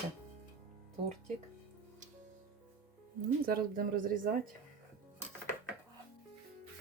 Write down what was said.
Тортик. Ну, зараз будемо розрізати.